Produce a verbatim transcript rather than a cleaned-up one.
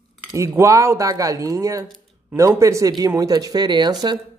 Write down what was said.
Igual da galinha, não percebi muita diferença.